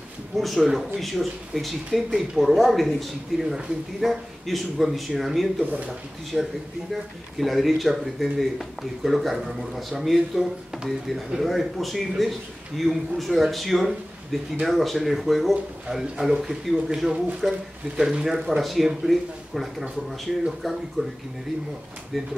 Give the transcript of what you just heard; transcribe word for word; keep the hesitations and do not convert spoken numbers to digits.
Curso de los juicios existentes y probables de existir en la Argentina, y es un condicionamiento para la justicia argentina que la derecha pretende eh, colocar un amordazamiento de, de las verdades posibles y un curso de acción destinado a hacerle el juego al, al objetivo que ellos buscan, de terminar para siempre con las transformaciones, los cambios y con el kirchnerismo dentro.